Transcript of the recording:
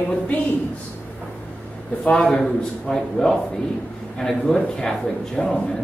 With bees. The father, who's quite wealthy and a good Catholic gentleman,